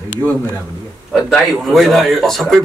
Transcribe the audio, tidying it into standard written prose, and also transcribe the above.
यो मेरा पनि क्या। दाइ हुनुहुन्छ। होइन, सबै।